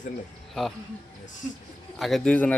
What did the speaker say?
হ্যাঁ, আগে দুইজনের।